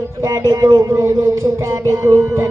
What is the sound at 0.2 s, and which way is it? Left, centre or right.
Music, right.